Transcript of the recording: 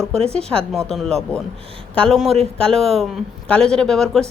করেছি স্বাদ মতন লবণ, কালো জিরে ব্যবহার করেছি।